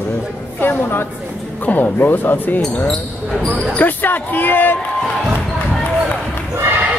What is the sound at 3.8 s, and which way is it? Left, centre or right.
Speech, left.